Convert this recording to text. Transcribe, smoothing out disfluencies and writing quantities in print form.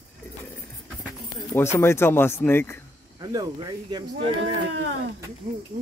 Was somebody talking about snake? I know, right? He got me scared now.